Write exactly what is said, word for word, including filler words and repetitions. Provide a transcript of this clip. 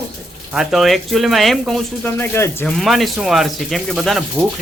હા, તો એકચ્યુઅલીમાં એમ કહું છું તમને કે જમવાની શું વાર છે, કેમ કે બધાને ભૂખ.